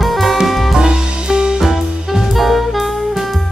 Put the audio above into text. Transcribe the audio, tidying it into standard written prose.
(no speech)